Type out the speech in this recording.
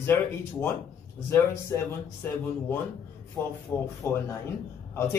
081 0771 4449. I'll take.